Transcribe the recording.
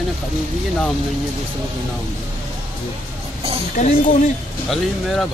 मैंने खरीदी है, नाम नहीं है, दूसरों के नाम है। कलीम कौन है? कलीम मेरा।